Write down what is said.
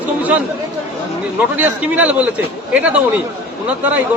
Commission notorious criminal বলেছে, এটা তো ওনার দ্বারা এই।